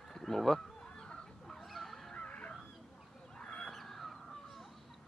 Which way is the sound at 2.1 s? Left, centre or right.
Left.